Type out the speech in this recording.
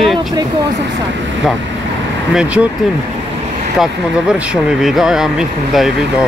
Malo preko 8 sati. Da. Međutim, kad smo završili video, ja mislim da je video